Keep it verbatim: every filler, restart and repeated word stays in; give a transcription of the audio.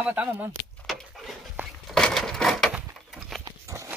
Tama ma'am.